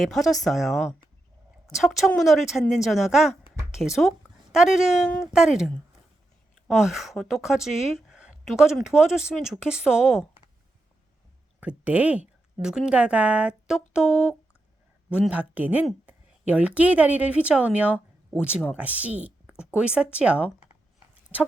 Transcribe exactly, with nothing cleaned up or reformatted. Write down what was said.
퍼졌어요. 척척문어를 찾는 전화가 계속 따르릉 따르릉. 아휴, 어떡하지? 누가 좀 도와줬으면 좋겠어. 그때 누군가가 똑똑. 문 밖에는 열 개의 다리를 휘저으며 오징어가 씩 웃고 있었지요.